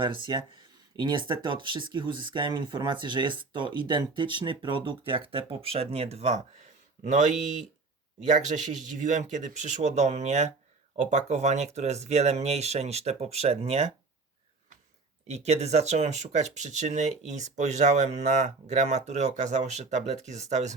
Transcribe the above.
Wersję i niestety od wszystkich uzyskałem informację, że jest to identyczny produkt jak te poprzednie dwa. No i jakże się zdziwiłem, kiedy przyszło do mnie opakowanie, które jest wiele mniejsze niż te poprzednie. I kiedy zacząłem szukać przyczyny i spojrzałem na gramatury, okazało się, że tabletki zostały